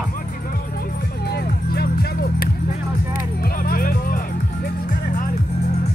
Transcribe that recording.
Thiago, Thiago.